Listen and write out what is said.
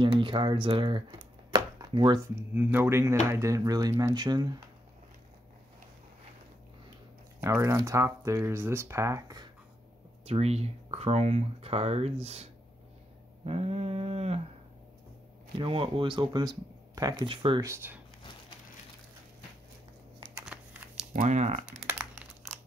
Any cards that are worth noting that I didn't really mention. Now right on top there's this pack, 3 chrome cards. You know what, we'll just open this package first. Why not?